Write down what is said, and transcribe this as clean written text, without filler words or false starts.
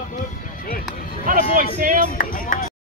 Atta boy, Sam.